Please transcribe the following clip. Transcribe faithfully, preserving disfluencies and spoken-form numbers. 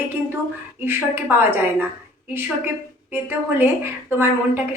কিন্তু ঈশ্বরকে পাওয়া যায় না। ঈশ্বরকে পেতে হলে তোমার মনটাকে।